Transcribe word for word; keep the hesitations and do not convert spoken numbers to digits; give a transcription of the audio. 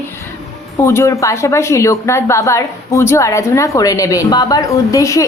পুজোর পাশাপাশি লোকনাথ বাবার পুজো আরাধনা করে নেবেন। বাবার উদ্দেশ্যে।